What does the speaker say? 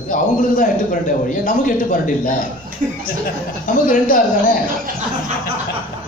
அவங்களுக்கு தான் 8 12 ஒழிய நமக்கு 8 12 இல்லை, நமக்கு 2 6 தானே.